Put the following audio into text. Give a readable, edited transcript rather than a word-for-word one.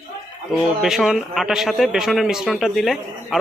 তো বেসন আটার সাথে বেসনের মিশ্রণটা দিলে আরও।